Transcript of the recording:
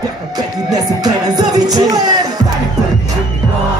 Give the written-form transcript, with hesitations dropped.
Бяхме петли, днес е време да ви чуем! Дай ми първи.